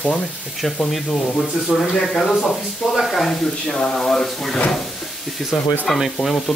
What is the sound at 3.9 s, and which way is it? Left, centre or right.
Speech, centre.